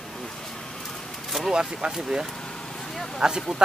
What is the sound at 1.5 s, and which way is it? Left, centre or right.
Speech, right.